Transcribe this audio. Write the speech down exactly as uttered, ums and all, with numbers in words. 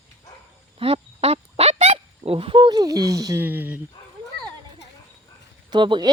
ปั๊บปั๊บปั๊บปั๊บโอ้ย ตัวบัก